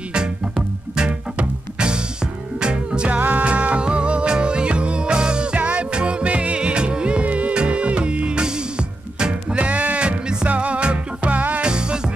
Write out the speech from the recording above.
Jah, oh, you have died for me. Let me sacrifice for